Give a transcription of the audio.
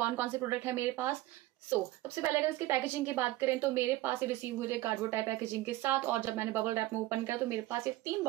कौन कौन से प्रोडक्ट है मेरे पास। सबसे पहले अगर इसकी पैकेजिंग की बात करें तो मेरे पास ये रिसीव हुए थे cardboard type packaging के साथ, और जब मैंने बबल रैप में ओपन किया तो मेरे पास ये 3